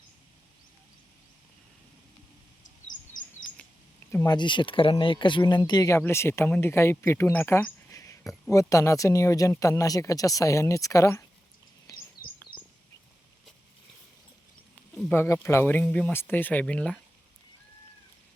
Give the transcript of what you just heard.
तर माझी शेतकऱ्यांना एकच विनंती आहे की आपल्या शेतामध्ये काही पेटू नका व तणाचं नियोजन तणनाशकाच्या साह्यानेच करा. बघा, फ्लावरिंग बी मस्त आहे सोयाबीनला.